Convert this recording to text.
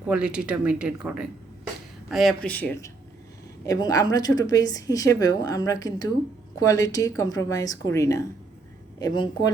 কোয়ালিটিটা মেনটেন করে। I appreciate. এবং আমরা ছোটো পেজ হিসেবেও আমরা কিন্তু কোয়ালিটি কম্প্রোমাইজ করি না এবং।